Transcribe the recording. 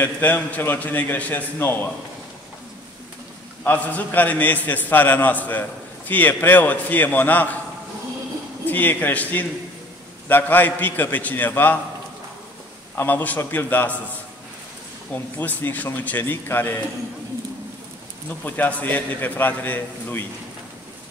Iertăm celor ce ne greșesc nouă. Ați văzut care ne este starea noastră, fie preot, fie monah, fie creștin, dacă ai pică pe cineva, am avut și o pildă astăzi, un pusnic și un ucenic care nu putea să ierte pe fratele lui.